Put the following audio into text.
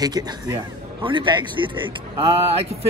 Take it? Yeah. How many bags do you take? I can fit.